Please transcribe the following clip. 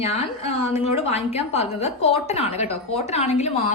ഞാൻ നിങ്ങളോട് വാങ്ങിക്കാൻ പറഞ്ഞത് കോട്ടൺ ആണ് കേട്ടോ. കോട്ടൺ ആണെങ്കിൽ.